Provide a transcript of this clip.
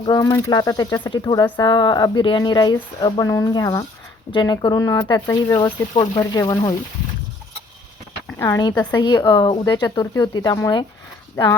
म्हटलं आता त्याच्यासाठी थोडासा बिर्याणी राईस बनवून घ्यावा, जेणेकरून त्याचंही व्यवस्थित पोटभर जेवण होईल. आणि तसंही उद्या चतुर्थी होती, त्यामुळे.